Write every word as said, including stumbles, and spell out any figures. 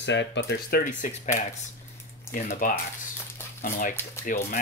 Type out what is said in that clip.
Set, but there's thirty-six packs in the box, unlike the old